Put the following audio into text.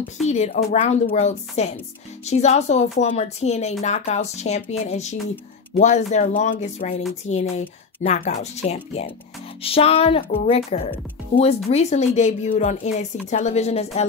Competed around the world since. She's also a former TNA Knockouts champion, and she was their longest reigning TNA Knockouts champion. Shaun Ricker, who has recently debuted on NXT television as